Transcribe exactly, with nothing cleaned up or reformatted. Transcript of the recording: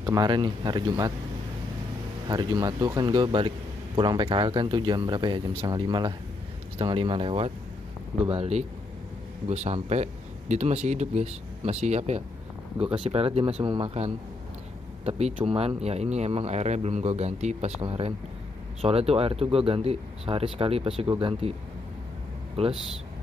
Kemarin nih hari Jumat, hari Jumat tuh kan gue balik pulang P K L kan tuh jam berapa ya, jam setengah lima lah, setengah lima lewat gue balik, gue sampai dia tuh masih hidup guys, masih apa ya, gue kasih pelet dia masih mau makan. Tapi cuman ya ini emang airnya belum gue ganti pas kemarin, soalnya tuh air tuh gue ganti sehari sekali pasti gue ganti. Plus.